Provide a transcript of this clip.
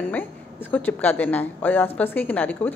में इसको चिपका देना है और आसपास की किनारे को भी।